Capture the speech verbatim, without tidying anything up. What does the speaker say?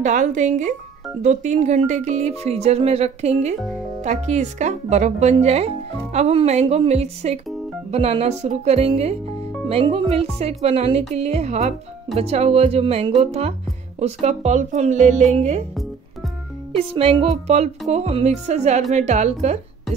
डाल देंगे। दो तीन घंटे के लिए फ्रीजर में रखेंगे ताकि इसका बर्फ़ बन जाए। अब हम mango milk shake बनाना शुरू करेंगे। Mango milk shake बनाने के लिए हाफ बचा हुआ जो मैंगो था उसका पल्प हम ले लेंगे। इस मैंगो पल्प को हम मिक्सर जार में डालकर।